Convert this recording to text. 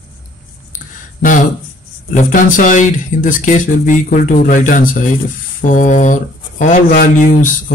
Now left hand side in this case will be equal to right hand side for all values